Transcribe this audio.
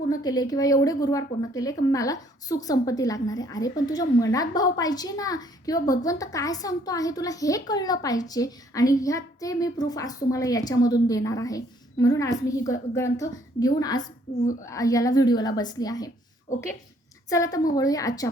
पूर्ण केले किंवा एवढे गुरुवार पूर्ण केले की मला सुख संपत्ती लागणार आहे. अरे पण तुझ्या मनात भाव पाहिजे ना, किंवा भगवंत काय सांगतो आहे तुला हे कळलं पाहिजे. आणि ह्या ते मी प्रूफ आज तुम्हाला याच्यामधून देणार आहे. म्हणून आज मी ही ग्रंथ घेऊन आज याला व्हिडिओला बसली आहे. ओके, चला तर मग वळूया आजच्या.